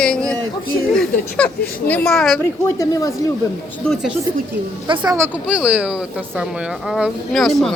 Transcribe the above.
Ні. Людочка, Немає. Приходьте, ми вас любимо. Доця, що ти хотіла? Та сало купили те саме, а м'ясо. Нема.